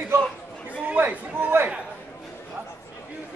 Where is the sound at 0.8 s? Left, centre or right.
Right.